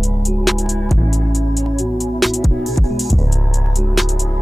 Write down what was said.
(no speech)